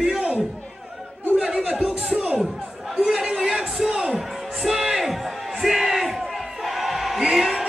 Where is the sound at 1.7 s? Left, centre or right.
Right.